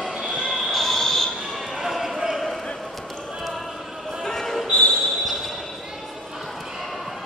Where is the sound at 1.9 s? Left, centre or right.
Centre.